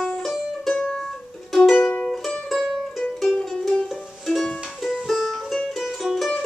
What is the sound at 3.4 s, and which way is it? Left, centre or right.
Music, centre.